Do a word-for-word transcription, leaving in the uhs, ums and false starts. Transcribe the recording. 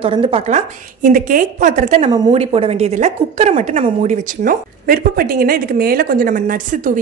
திறந்து பார்க்கலாம். இந்த கேக் பாத்திரத்தை நம்ம மூடி போட வேண்டியதில்லை, குக்கரை மட்டும் நம்ம மூடி வச்சிடணும். விருப்பப்பட்டீங்கன்னா இதுக்கு மேலே கொஞ்சம் நம்ம நட்ஸு தூவி.